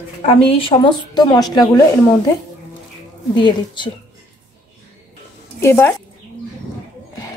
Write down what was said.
আমি এই সমস্ত মশলাগুলো এর মধ্যে দিয়ে দিচ্ছি। এবার।